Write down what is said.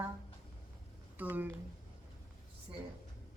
둘, 셋.